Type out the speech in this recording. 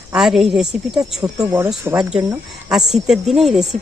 আর এই রেসিপিটা ছোট বড় সবার জন্য, আর শীতের দিনে এই রেসিপি।